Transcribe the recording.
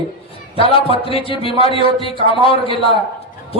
त्याला पत्नीची बिमारी होती, कामावर गेला.